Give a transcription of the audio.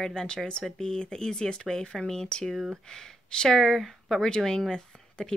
Adventures would be the easiest way for me to share what we're doing with the people.